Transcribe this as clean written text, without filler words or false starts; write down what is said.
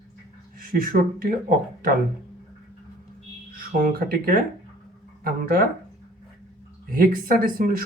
66 octal সংখ্যাটিকে আমরা hexadecimal.